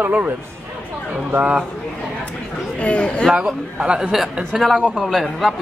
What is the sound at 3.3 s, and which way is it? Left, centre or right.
Speech, right.